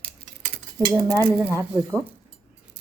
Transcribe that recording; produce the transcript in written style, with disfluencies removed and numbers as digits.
ಇದ್ರ ಮ್ಯಾಲೆ ಇದನ್ನು ಹಾಕಬೇಕು.